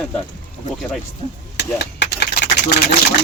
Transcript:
That. Okay, right. Yeah. చూడండి.